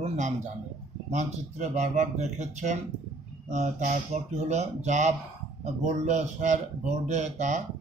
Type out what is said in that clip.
নাম জানে। মানচিত্রে বারবার দেখেছেন। তারপর কি হলো? যা বলল স্যার বোর্ডে তা।